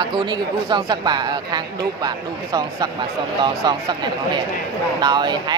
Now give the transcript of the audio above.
គូនេះគឺគូសងសឹកបាទខាងឌូកបាទឌូកសងសឹកបាទសុំតសងសឹកអ្នកទាំងអស់គ្នាដោយហេ។